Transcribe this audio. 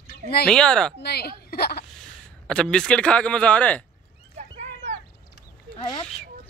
नहीं। नहीं आ रहा? नहीं। अच्छा, बिस्किट खा के मजा आ रहा है?